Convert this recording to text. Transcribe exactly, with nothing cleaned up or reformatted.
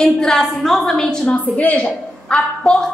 Entrassem novamente em nossa igreja, a porta